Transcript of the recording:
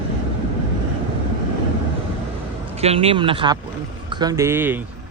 เครื่องนิ่มนะครับ เครื่องดี